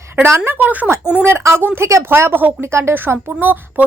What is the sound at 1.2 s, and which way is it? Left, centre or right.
A woman's voice, right.